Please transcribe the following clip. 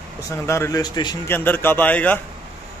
तो Sangaldan railway station के अंदर कब आएगा?